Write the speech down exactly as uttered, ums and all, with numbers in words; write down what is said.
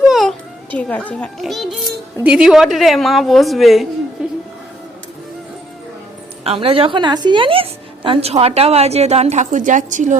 ঠিক আছে দিদি ওঠ রে, মা বসবে। আমরা যখন আসি জানিস, তখন ছটা বাজে, তখন ঠাকুর যাচ্ছিল।